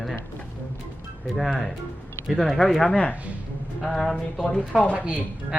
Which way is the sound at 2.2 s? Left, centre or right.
Centre.